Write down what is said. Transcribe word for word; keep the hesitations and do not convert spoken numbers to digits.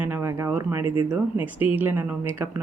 ಅವಾಗ ಅವ್ರು ಮಾಡಿದ್ದು. ನೆಕ್ಸ್ಟ್ ಈಗಲೇ ನಾನು ಮೇಕಪ್ನ.